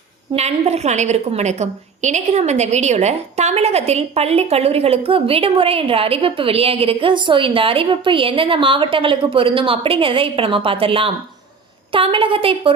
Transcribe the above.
நண்பர்கள் அனைவருக்கும் வணக்கம். இன்னைக்கு நம்ம இந்த வீடியோல தமிழகத்தில் பள்ளி கல்லூரிகளுக்கு விடுமுறை என்ற அறிவிப்பு வெளியாகியிருக்கு. ஸோ இந்த அறிவிப்பு எந்தெந்த மாவட்டங்களுக்கு பொருந்தும் அப்படிங்கிறத இப்போ நம்ம பார்த்துடலாம். தமிழகத்தை